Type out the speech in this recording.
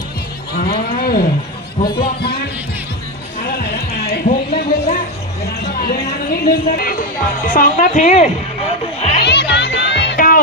เออหกรอบผ่าน หกแล้วหกแล้ว เวลาตรงนี้1 นาที 2 นาที